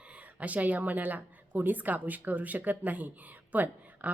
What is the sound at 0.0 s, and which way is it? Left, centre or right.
A woman's voice, centre.